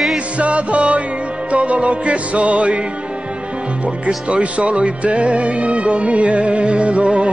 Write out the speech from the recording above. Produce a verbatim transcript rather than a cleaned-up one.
Risa doy todo lo que soy, porque estoy solo y tengo miedo.